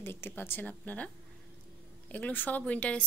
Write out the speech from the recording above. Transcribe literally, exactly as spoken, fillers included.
দেখতে পাচ্ছেন আপনারা। এগুলো সব উইন্টার।